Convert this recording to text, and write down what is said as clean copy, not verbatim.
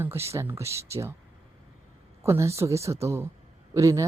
것이라는 것이지요. 고난 속에서도 우리는